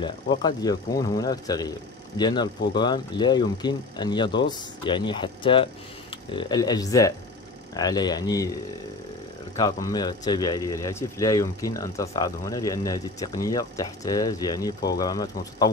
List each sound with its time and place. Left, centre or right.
0.0 s speech: centre
9.6 s speech: centre